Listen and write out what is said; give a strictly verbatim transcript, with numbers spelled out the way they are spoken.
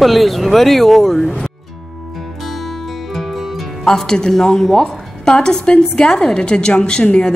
Is very old. After the long walk, participants gathered at a junction near the